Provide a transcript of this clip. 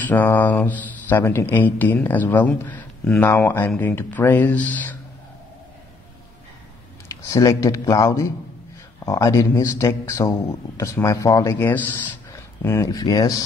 17, 18 as well. Now I'm going to press selected cloudy. I did mistake, so that's my fault, I guess. If yes.